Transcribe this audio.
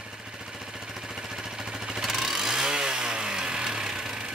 (no speech)